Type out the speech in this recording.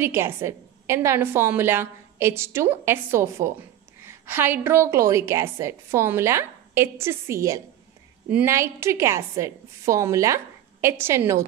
Acid എന്താണ് formula? H2SO4. Hydrochloric acid formula HCl. Nitric acid formula HNO.